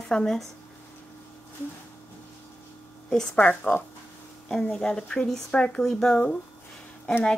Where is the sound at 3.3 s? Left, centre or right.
Left.